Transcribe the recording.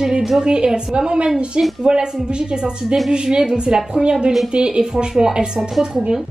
J'ai les dorées et elles sont vraiment magnifiques. Voilà, c'est une bougie qui est sortie début juillet, donc c'est la première de l'été et franchement elle sent trop trop bon.